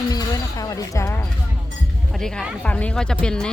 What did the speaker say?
มีด้วยนะคะสวัสดีจ้า สวัสดีค่ะฝั่งนี้ก็จะเป็น